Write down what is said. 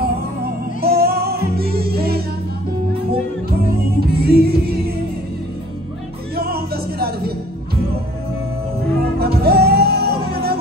Hold me, hold me. In your arms, let's get out of here. And whenever, whenever.